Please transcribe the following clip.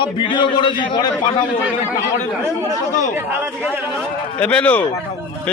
Video করেছি, পরে পাঠাবো। সমস্যা তো। এ বেলু।